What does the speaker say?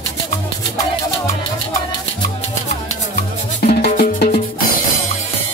(no speech)